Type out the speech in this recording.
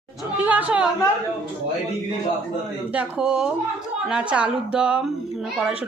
ঠিক আছে, দেখো না আছে আলুর দম, কড়াইশুঁটি।